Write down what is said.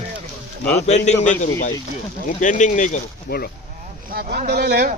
હું પેન્ડિંગ નહીં કરું ભાઈ, હું પેન્ડિંગ નહીં કરું. બોલો.